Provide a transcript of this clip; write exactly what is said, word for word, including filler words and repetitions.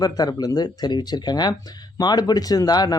தரப்புலேருந்து தெரிவிச்சிருக்காங்க. மாடு பிடிச்சிருந்தா.